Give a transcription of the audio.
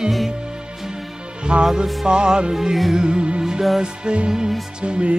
How the thought of you does things to me.